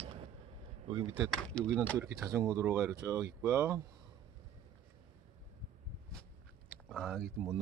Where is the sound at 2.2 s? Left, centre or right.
Centre.